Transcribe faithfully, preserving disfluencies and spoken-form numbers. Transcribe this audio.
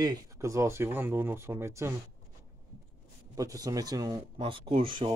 Câțiva o să-i vând, unul să-l mai țin. Poate să mai țin un mascul și o.